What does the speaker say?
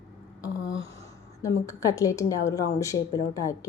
നമുക്ക് കട്ട്ലേറ്റിന്റെ ആ ഒരു റൗണ്ട് ഷേപ്പിലോട്ടാക്കി.